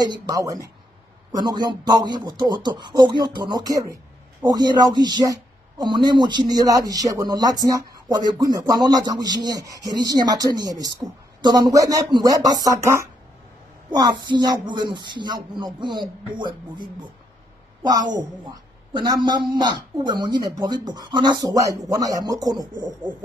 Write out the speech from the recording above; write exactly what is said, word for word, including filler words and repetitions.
Ni gba wene. We no gion ba ogi bo to to ogi to no kere. Ogi ra ogi je. Omo ne mo ji ni ra bi je we no latia wa be gwi me kwa no latia wi ji yen eri ji yen ma training yen school. To na we ne we ba saga. Wa fiya wu we no fiya wu no gun gbo egbo vigbo. Wa o wa. We na mama uwe mo nyi me bo vigbo. Ona so wa yo na ya mo ko no.